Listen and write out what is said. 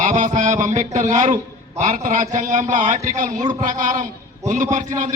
బాబాసాహెబ్ అంబేద్కర్ గారు భారత రాజ్యాంగంలో ఆర్టికల్ 3 ప్రకారం పొందుపరిచినందుకు.